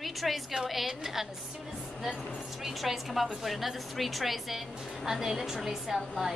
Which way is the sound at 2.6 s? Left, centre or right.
Centre.